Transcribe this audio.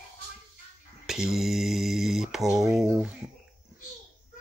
People.